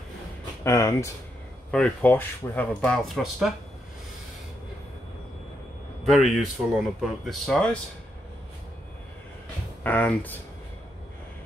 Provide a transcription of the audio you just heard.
And very posh, we have a bow thruster. Very useful on a boat this size. And